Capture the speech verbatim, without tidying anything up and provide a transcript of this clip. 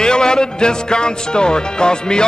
At a discount store cost me.